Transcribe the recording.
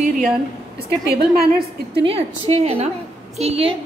रियान, इसके table manners इतने अच्छे हैं ना कि ये।